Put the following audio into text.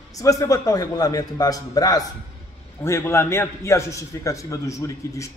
Se você botar o regulamento embaixo do braço, o regulamento e a justificativa do júri que diz